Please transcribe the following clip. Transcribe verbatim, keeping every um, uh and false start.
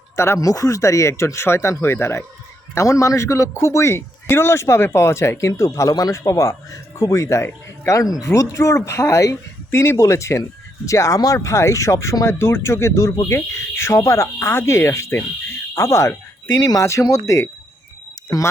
তারা মুখোশ দাঁড়িয়ে একজন শয়তান হয়ে দাঁড়ায়। এমন মানুষগুলো খুবই নিরলসভাবে পাওয়া যায়, কিন্তু ভালো মানুষ পাওয়া খুবই দায়। কারণ রুদ্রর ভাই তিনি বলেছেন যে আমার ভাই সবসময় দুর্যোগে দুর্ভোগে সবার আগে আসতেন। আবার তিনি মাঝে মধ্যে।